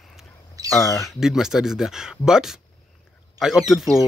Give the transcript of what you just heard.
Did my studies there. But I opted for